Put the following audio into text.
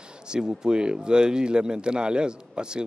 Si vous pouvez, vous avez vu, il est maintenant à l'aise parce que.